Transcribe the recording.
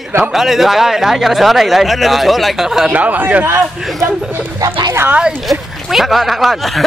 Rồi để cho nó sửa đi, đi. Để nó sửa lại. Đỡ mặt chưa? Hắt lên, hắt lên.